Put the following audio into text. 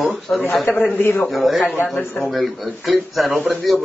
Lo dejaste prendido. Yo lo dejé con el clip, o sea, no prendido.